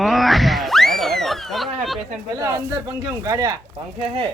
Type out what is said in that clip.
હેડો હેડો, કમણા હે પેશન્ટ? પેલા અંદર પંખે ઊંઘાડ્યા. પંખે હે.